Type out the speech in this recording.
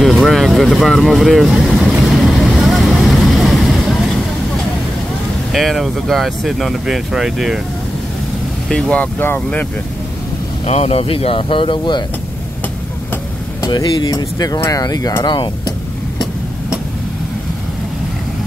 His rags at the bottom over there. And there was a guy sitting on the bench right there. He walked off limping. I don't know if he got hurt or what. But he didn't even stick around. He got on.